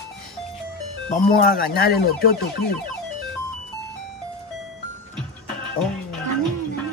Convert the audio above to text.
Vamos a ganar en los chotos, Cris. Oh.